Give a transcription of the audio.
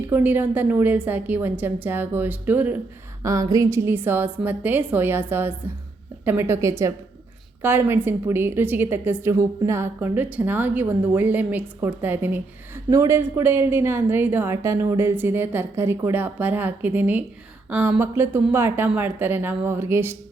ಇಟ್ಕೊಂಡಿರೋಂಥ noodles ಹಾಕಿ ಒಂದು ಚಮಚ ಆಗುವಷ್ಟು green chilli sauce ಮತ್ತು soya sauce, tomato ketchup, ಕಾಳು ಮೆಣಸಿನ ಪುಡಿ, ರುಚಿಗೆ ತಕ್ಕಷ್ಟು ಉಪ್ಪನ್ನ ಹಾಕ್ಕೊಂಡು ಚೆನ್ನಾಗಿ ಒಂದು ಒಳ್ಳೆ ಮಿಕ್ಸ್ ಕೊಡ್ತಾಯಿದ್ದೀನಿ. ನೂಡಲ್ಸ್ ಕೂಡ ಎಲ್ದಿನ ಅಂದರೆ ಇದು ಆಟ ನೂಡಲ್ಸ್ ಇದೆ, ತರಕಾರಿ ಕೂಡ ಅಪಾರ ಹಾಕಿದ್ದೀನಿ. ಮಕ್ಕಳು ತುಂಬ ಆಟ ಮಾಡ್ತಾರೆ, ನಾವು ಅವ್ರಿಗೆ ಎಷ್ಟು.